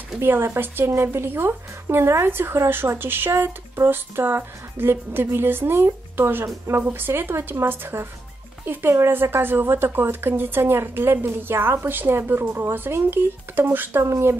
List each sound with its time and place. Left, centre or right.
0.2 s speech: right